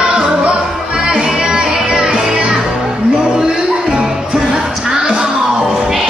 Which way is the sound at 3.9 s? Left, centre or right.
Right.